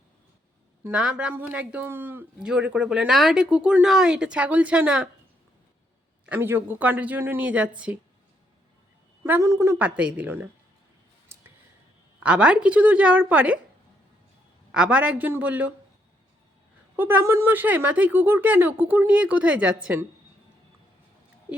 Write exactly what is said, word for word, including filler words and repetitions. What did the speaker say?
না, ব্রাহ্মণ একদম জোরে করে বলে, না এটা কুকুর নয়, এটা ছাগল ছানা, আমি যজ্ঞ করার জন্য নিয়ে যাচ্ছি। ব্রাহ্মণ কোনো পাত্তাই দিল না। আবার কিছু দূর যাওয়ার পরে আবার একজন বলল, ও ব্রাহ্মণ মশাই, মাথায় কুকুর কেন? কুকুর নিয়ে কোথায় যাচ্ছেন?